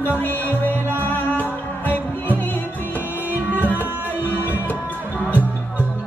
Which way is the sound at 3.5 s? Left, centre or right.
Right.